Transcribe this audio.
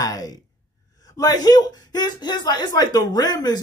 Like his like, it's like the rim is